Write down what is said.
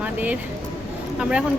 আমরা এখন।